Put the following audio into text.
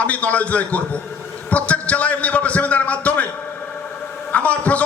আমি নড়াইল জেলায় করব। প্রত্যেক জেলায় এমনিভাবে সেমিনারের মাধ্যমে আমার।